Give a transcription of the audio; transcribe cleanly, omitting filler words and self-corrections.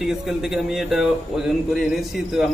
Scale থেকে আমি এটা ওজন করে এনেছি। তো।